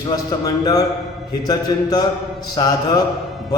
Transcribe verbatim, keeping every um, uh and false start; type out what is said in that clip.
विश्वस्त मंडळ, हितचिंतक, साधक.